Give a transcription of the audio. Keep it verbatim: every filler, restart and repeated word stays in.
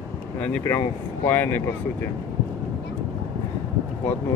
Они прямо впаяны, по сути, в одну.